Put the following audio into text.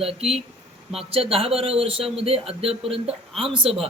की मागच्या 10-12 वर्षामध्ये अद्यापर्यंत आमसभा.